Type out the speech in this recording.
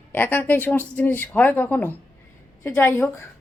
একা একা এই সমস্ত জিনিস হয় কখনো? সে যাই হোক।